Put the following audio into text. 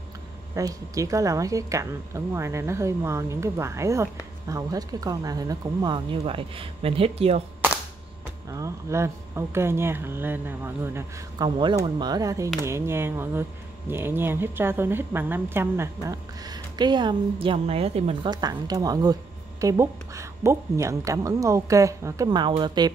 Đây chỉ có là mấy cái cạnh ở ngoài này nó hơi mòn những cái vải thôi, mà hầu hết cái con nào thì nó cũng mòn như vậy. Mình hít vô đó, lên ok nha, lên nè mọi người nè. Còn mỗi lần mình mở ra thì nhẹ nhàng mọi người, nhẹ nhàng hít ra thôi, nó hít bằng 500 nè. Đó, cái dòng này thì mình có tặng cho mọi người cây bút, bút nhận cảm ứng ok, cái màu là tiệp.